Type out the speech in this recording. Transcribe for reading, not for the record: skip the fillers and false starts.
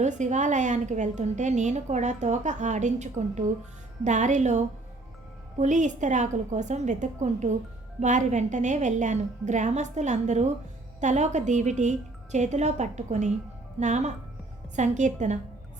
శివాలయానికి వెళ్తుంటే నేను కూడా తోక ఆడించుకుంటూ దారిలో పులి ఇస్తరాకుల కోసం వెతుక్కుంటూ వారి వెంటనే వెళ్ళాను. గ్రామస్తులందరూ తలోక దీవిటి చేతిలో పట్టుకొని నామ సంకీర్తన.